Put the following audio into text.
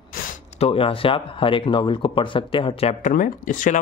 तो यहाँ से आप हर एक नॉवल को पढ़ सकते हैं हर चैप्टर में। इसके अलावा।